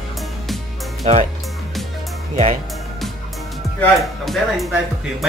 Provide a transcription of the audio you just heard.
Rồi như vậy. Rồi, động tác này chúng ta thực hiện.